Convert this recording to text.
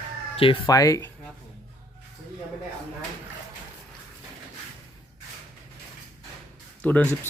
J5 ครับผม นี่ยังไม่ได้อาบน้ำ ตัวเดิน